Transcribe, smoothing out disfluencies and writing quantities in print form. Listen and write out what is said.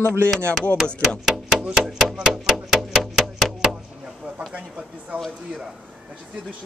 Постановление об обыске. Слушай, там надо в протоколе написать зауваження, пока не подписала Ира. Значит, следующий.